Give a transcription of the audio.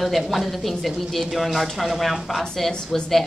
That one of the things that we did during our turnaround process was that